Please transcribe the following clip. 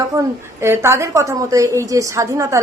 যখন তাদের কথা মতো এই যে স্বাধীনতা।